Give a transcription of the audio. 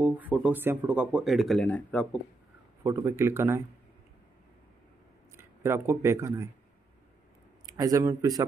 Photo same photo को आपको add कर लेना है। फिर आपको फोटो पे क्लिक करना है, फिर आपको बैक आना है। ऐसे में फिर से।